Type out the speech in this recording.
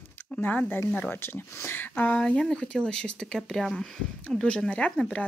на день народження. Я не хотіла щось таке прям дуже нарядне брати.